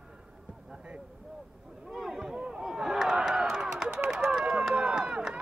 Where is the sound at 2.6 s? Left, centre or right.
Centre.